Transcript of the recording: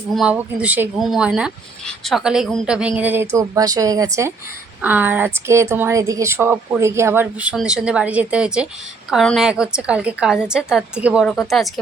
ঘুমাবো, কিন্তু সেই ঘুম হয় না। সকালে ঘুমটা ভেঙে যায়, যেহেতু অভ্যাস হয়ে গেছে। আর আজকে তোমার এদিকে সব করে গিয়ে আবার সন্ধে সন্ধে বাড়ি যেতে হয়েছে, কারণ এক হচ্ছে কালকে কাজ আছে, তার থেকে বড় কথা আজকে।